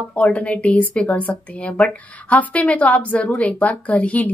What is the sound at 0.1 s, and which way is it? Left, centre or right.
A woman's voice, left.